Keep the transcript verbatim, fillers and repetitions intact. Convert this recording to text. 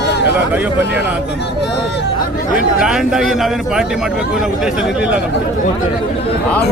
ಎಲ್ಲ ಅಯ್ಯೋ ಬನ್ನಿ ಅಣ್ಣ ಅಂತಂದು. ಏನು ಪ್ಲ್ಯಾಂಡ್ ಆಗಿ ನಾವೇನು ಪಾರ್ಟಿ ಮಾಡಬೇಕು ಅನ್ನೋ ಉದ್ದೇಶದಲ್ಲಿ ಇರಲಿಲ್ಲ ನಮಗೆ. ಆ.